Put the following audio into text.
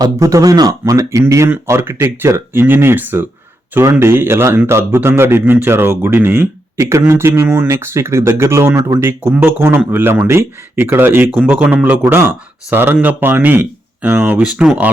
అద్భుతమైన మన Indian architecture engineers చూడండి ఎలా ఎంత అద్భుతంగా నిర్మించారో గుడిని. ఇక్కడ నుంచి మేము నెక్స్ట్ ఇక్కడికి దగ్గరలో ఉన్నటువంటి కుంభకోణం వెళ్ళామండి. ఇక్కడ ఈ కుంభకోణంలో కూడా సారంగపాణి విష్ణు.